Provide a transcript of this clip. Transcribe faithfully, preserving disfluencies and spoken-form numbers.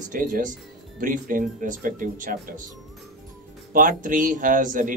Stages briefed in respective chapters. Part three has a